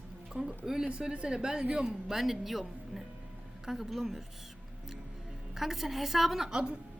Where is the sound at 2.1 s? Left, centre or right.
Centre.